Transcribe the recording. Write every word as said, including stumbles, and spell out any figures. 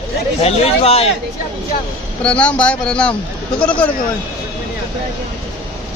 एल्विश भाई। प्रणाम भाई, प्रणाम। रुको रुको रुको भाई।